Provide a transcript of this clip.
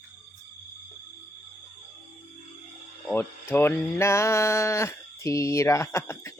อดทนนะที่รัก